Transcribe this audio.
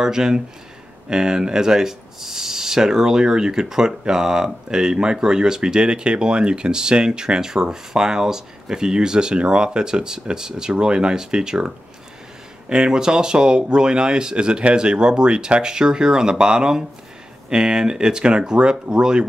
Charging. And as I said earlier, you could put a micro USB data cable in. You can sync, transfer files. If you use this in your office, it's a really nice feature. And what's also really nice is it has a rubbery texture here on the bottom, and it's going to grip really